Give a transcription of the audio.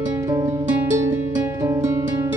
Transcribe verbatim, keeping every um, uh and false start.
(no speech)